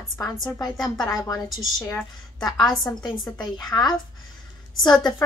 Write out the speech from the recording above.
Sponsored by them, but I wanted to share the awesome things that they have. So the